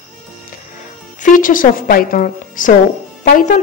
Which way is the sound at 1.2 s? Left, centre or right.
Left.